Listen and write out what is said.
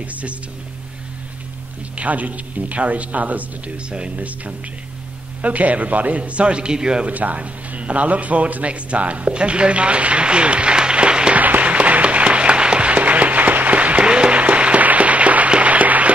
System. Encourage others to do so in this country. Okay, everybody, sorry to keep you over time, and I look forward to next time. Thank you very much. Thank you. Thank you.